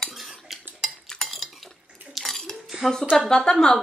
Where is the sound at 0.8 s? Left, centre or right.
Centre.